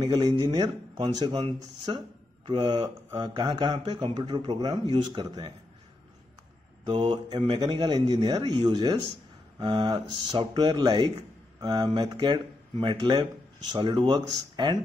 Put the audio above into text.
Mechanical engineer कौन से कौन से कहाँ कहाँ पे computer program use करते हैं? तो a mechanical engineer uses software like Mathcad, MATLAB, SolidWorks and